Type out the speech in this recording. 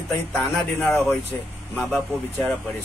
ત્યાં તાના દેનારા હોય છે, મા બાપો બિચારા પરેશાન.